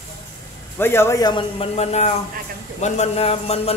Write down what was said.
Bây giờ mình.